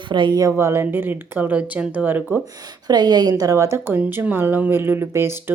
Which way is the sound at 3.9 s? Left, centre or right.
Right.